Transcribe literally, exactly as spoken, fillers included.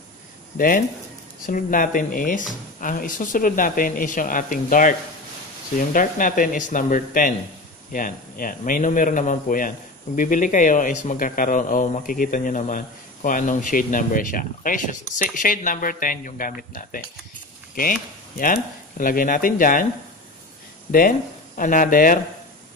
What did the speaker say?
Then, sunod natin is, ang isusunod natin is yung ating dark. So, yung dark natin is number ten. Yan, yan. May numero naman po yan. Kung bibili kayo is magkakaroon o makikita nyo naman kung anong shade number siya. Okay, so shade number ten yung gamit natin. Okay, yan. Lalagay natin dyan. Then, another.